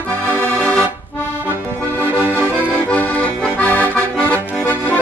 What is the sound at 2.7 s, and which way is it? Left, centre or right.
Accordion, centre.